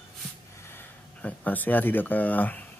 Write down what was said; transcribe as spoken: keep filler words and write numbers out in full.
Đấy, và xe thì được uh,